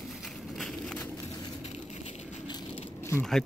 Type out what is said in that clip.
嗯，还。